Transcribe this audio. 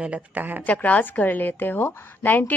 लगता है। चक्रास कर लेते हो 90।